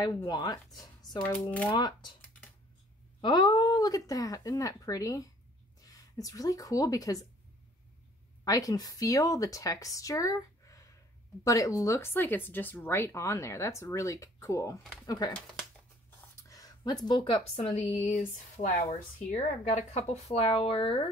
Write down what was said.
I want. So I want, oh, look at that. Isn't that pretty? It's really cool because I can feel the texture, but it looks like it's just right on there. That's really cool. Okay. Let's bulk up some of these flowers here. I've got a couple flowers.